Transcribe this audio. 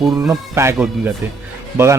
पूर्ण पॅक होऊन जाते. बघा.